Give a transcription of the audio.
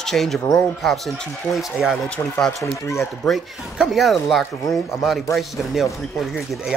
Change of her own, pops in 2 points. AI led 25-23 at the break. Coming out of the locker room, Amani Bryce is going to nail a three-pointer here to give AI.